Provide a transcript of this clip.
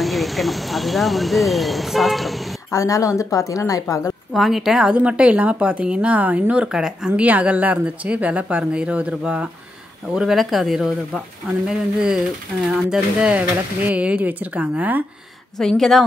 வாங்கி வைக்கணும், அதுதான் வந்து சாஸ்திரம். அதனால் வந்து பார்த்திங்கன்னா நான் இப்போ அகல் வாங்கிட்டேன். அது மட்டும் இல்லாமல் பார்த்தீங்கன்னா இன்னொரு கடை, அங்கேயும் அகல்லாம் இருந்துச்சு. விலை பாருங்கள், 20 ரூபா ஒரு விளக்கு, அது 20 ரூபா. அந்தமாரி வந்து அந்தந்த விளக்குலேயே எழுதி வச்சுருக்காங்க. ஸோ இங்கே தான்.